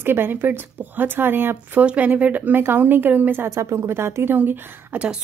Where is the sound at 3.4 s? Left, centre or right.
Right.